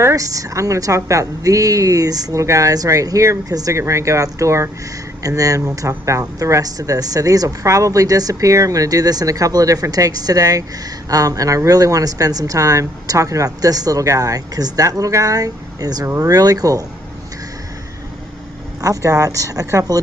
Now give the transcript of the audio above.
First, I'm going to talk about these little guys right here because they're getting ready to go out the door, and then we'll talk about the rest of this. So these will probably disappear. I'm going to do this in a couple of different takes today, and I really want to spend some time talking about this little guy because that little guy is really cool. I've got a couple of